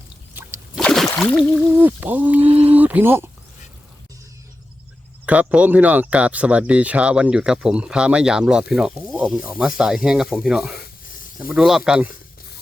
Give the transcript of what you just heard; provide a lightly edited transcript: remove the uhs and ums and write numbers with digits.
โอ้ ป๊าด พี่น้อง ครับผมพี่น้อง กราบสวัสดีเช้าวันหยุดครับผม พามายามรอบพี่น้อง โอ้ ออกมาสายแฮงครับผมพี่น้อง มาดูรอบกัน